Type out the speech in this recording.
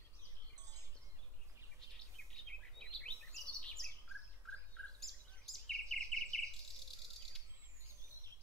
(no speech)